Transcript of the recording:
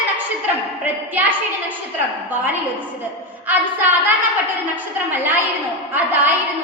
നക്ഷത്രം, പ്രത്യാശയുടെ നക്ഷത്രം വാനിലുദിച്ചത്. അത് സാധാരണപ്പെട്ട ഒരു നക്ഷത്രമല്ലായിരുന്നു, അതായിരുന്നു.